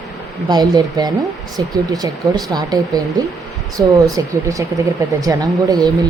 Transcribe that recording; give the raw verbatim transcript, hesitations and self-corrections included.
బయలుదేరిపోయాను. Security check కూడా start అయిపోయింది. So security check దగ్గర పెద్ద జనం కూడా ఏమీ.